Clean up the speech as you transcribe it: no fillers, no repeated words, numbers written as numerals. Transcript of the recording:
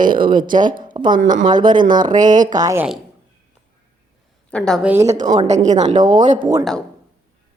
വെച്ച്. അപ്പം മൾബറി നിറയെ കായായി. കണ്ടോ, വെയിൽ ഉണ്ടെങ്കിൽ നല്ലപോലെ പൂവുണ്ടാവും.